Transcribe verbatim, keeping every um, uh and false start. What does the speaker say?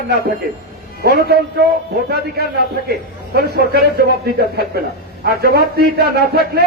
না থাকে, গণতন্ত্র ভোটাধিকার না থাকে, তাহলে সরকারের জবাবদিহিতা থাকবে না। আর জবাবদিহিতা না থাকলে।